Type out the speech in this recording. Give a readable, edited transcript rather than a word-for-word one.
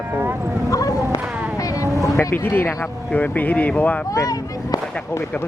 คู่ เป็นปีที่ดีนะครับถือเป็นปีที่ดีเพราะว่าเป็นหลังจากโควิดก็เพิ่ง